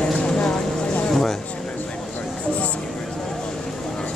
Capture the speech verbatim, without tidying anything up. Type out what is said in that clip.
Where?